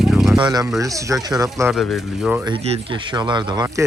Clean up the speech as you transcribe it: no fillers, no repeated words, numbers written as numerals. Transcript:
Diyorlar. Halen böyle sıcak şaraplar da veriliyor. Hediyelik eşyalar da var.